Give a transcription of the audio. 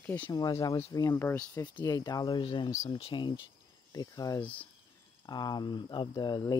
Was I was reimbursed $58 and some change because of the late.